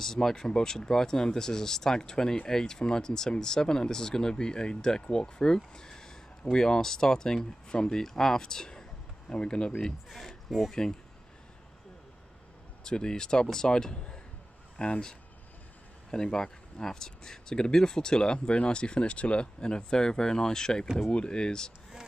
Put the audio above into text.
This is Mike from Boatshed Brighton, and this is a Stag 28 from 1977, and this is going to be a deck walkthrough. We are starting from the aft and we're going to be walking to the starboard side and heading back aft. So you got a beautiful tiller, very nicely finished tiller in a very, very nice shape. The wood is